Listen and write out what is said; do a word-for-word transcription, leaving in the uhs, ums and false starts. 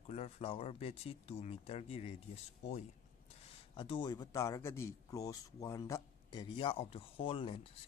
Circular flower ꯕꯦꯗꯁꯤ two ꯃꯤꯇꯔꯒꯤ radius ꯑꯣꯏ꯫ ꯑꯗꯨ ꯑꯣꯏꯕ ꯇꯥꯔꯒꯗꯤ ꯀ꯭ꯂꯣꯁ ꯋꯥꯟꯗ area of the whole land.